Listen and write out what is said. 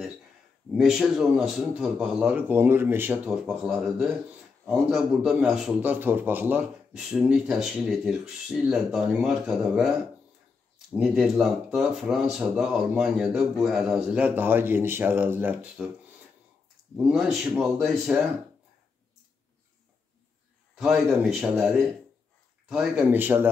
Meşə zonasının torpaqları qonur meşə torpaqlarıdır. Ancaq burada məhsuldar torpaqlar üstünlük təşkil edir. Xüsusilə Danimarkada və Niderlandda, Fransada, Almaniyada bu ərazilər daha geniş ərazilər tutur. Bundan şimalda isə tayqa meşələri.